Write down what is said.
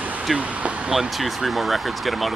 Do 1, 2, 3 more records, get them out of